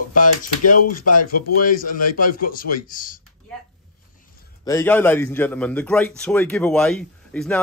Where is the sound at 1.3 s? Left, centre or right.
Left.